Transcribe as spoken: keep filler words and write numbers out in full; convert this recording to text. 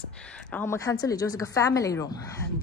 然后我们看这里就是个 family room。